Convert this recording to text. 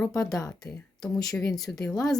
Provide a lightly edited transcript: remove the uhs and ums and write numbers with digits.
Пропадати, тому що він сюди лазить.